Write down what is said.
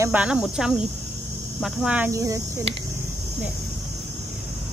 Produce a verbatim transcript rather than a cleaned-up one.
Em bán là một trăm nghìn. Mặt hoa như trên này.